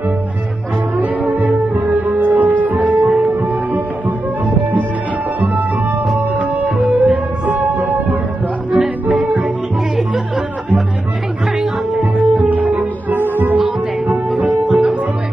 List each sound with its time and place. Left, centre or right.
0.9 s music: right
6.1 s music: right
9.2 s music: right
11.9 s music: right
13.2 s music: right
14.0 s music: right